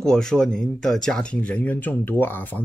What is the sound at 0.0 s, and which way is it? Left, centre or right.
Speech, centre.